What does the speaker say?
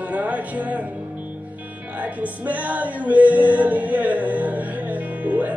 I can smell you in the air. When